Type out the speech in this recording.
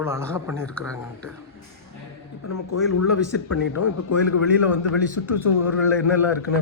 எவ்வளோ அழகாக பண்ணியிருக்கிறாங்கன்ட்டு. இப்போ நம்ம கோயில் உள்ளே விசிட் பண்ணிட்டோம். இப்போ கோயிலுக்கு வெளியில் வந்து வெளி சுற்றுச்சுவர்களில் என்னெல்லாம் இருக்குன்னு.